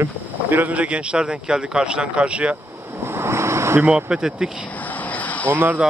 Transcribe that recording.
Biraz önce gençler denk geldi karşıdan karşıya. Bir muhabbet ettik. Onlar da